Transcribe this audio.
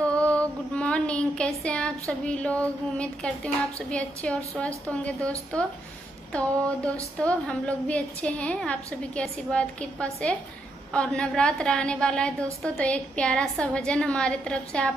तो good morning, कैसे हैं आप सभी लोग? उम्मीद करती हूँ आप सभी अच्छे और स्वस्थ होंगे दोस्तों। तो दोस्तों हम लोग भी अच्छे हैं आप सभी के आशीर्वाद कृपा से। और नवरात्र आने वाला है दोस्तों, तो एक प्यारा सा भजन हमारे तरफ से आप।